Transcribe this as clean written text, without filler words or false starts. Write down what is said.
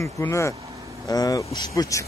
Kuni ushbu.